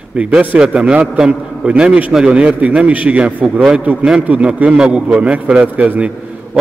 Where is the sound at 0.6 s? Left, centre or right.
Centre; by 4.4 s right.